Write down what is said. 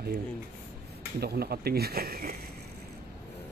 Ayun. Hindi ako nakatingin.